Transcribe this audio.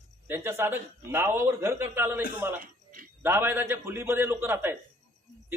त्यांच्या साधं नावावर घर करता आलं नाही तुम्हाला. 10 बाय 10च्या खोलीमध्ये लोक राहत आहेत. ते.